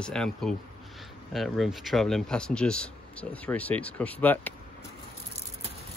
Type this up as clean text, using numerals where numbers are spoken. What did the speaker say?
There's ample room for travelling passengers, so three seats across the back.